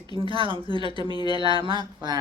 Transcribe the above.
กินข้าวกลางคืนเราจะมีเวลามากกว่า